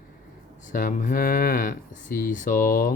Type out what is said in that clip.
35 42.